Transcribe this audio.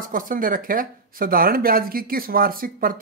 question दे रखे है, साधारण ब्याज की किस वार्षिक